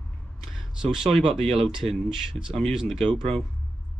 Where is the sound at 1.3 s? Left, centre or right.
Centre.